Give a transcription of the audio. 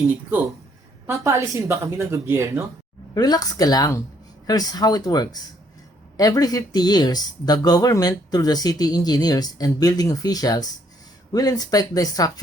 Unit ko. Papaalisin ba kami ng gobyerno? Relax ka lang. Here's how it works. Every 50 years, the government through the city engineers and building officials will inspect the structure.